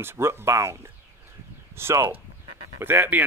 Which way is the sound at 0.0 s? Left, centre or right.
Right.